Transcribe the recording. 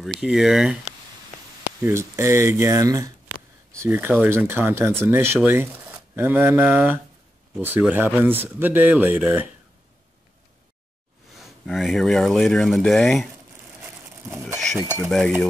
Over here, here's A again. See your colors and contents initially, and then we'll see what happens the day later. All right, here we are later in the day. I'll just shake the baggie a